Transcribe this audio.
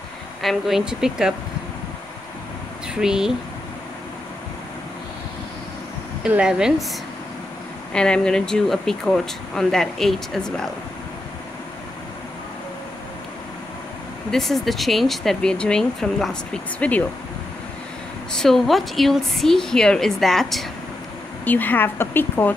I'm going to pick up 3 11s and I'm going to do a picot on that 8 as well. This is the change that we are doing from last week's video. So what you'll see here is that you have a picot.